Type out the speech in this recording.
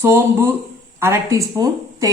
சோம்பு அரை டீஸ்பூன்,